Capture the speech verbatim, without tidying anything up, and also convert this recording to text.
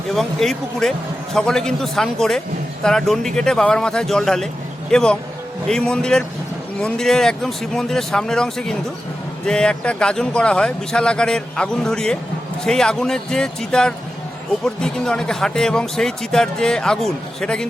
এবং এই পুকুরে সকলে কিন্তু স্নান করে তারা ডন্ডি কেটে বাবার মাথায় জল ঢালে। এবং এই মন্দিরের মন্দিরের একদম শিব মন্দিরের সামনের অংশে কিন্তু যে একটা গাজন করা হয় বিশাল আকারের আগুন ধরিয়ে, সেই আগুনের যে চিতার ওপর দিয়ে কিন্তু অনেকে হাঁটে এবং সেই চিতার যে আগুন সেটা কিন্তু।